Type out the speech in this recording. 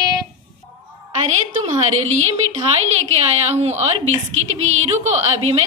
अरे तुम्हारे लिए मिठाई लेके आया हूँ और बिस्किट भी, रुको अभी मैं।